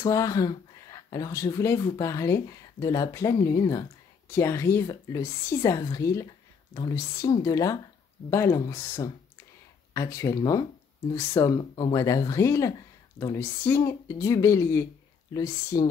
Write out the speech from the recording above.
Bonsoir. Alors je voulais vous parler de la pleine lune qui arrive le 6 avril dans le signe de la Balance. Actuellement, nous sommes au mois d'avril dans le signe du Bélier, le signe